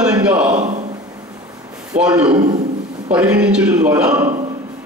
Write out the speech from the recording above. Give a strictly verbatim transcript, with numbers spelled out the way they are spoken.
వాళ్ళు పరిగణించడం ద్వారా.